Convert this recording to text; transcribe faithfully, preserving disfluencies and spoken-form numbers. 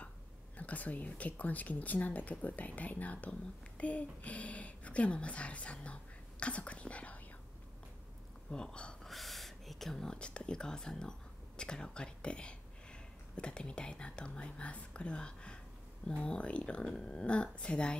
なんかそういう結婚式にちなんだ曲歌いたいなと思って、福山雅治さんの家族になろうよを、えー、今日もちょっと湯川さんの力を借りて歌ってみたいなと思います。これはもういろんな世代。